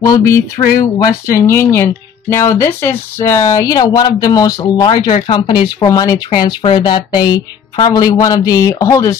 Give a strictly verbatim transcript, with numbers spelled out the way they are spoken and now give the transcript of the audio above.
will be through Western Union. Now, this is, uh, you know, one of the most larger companies for money transfer that they probably one of the oldest.